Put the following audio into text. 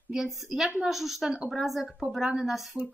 Więc jak masz już ten obrazek pobrany na swój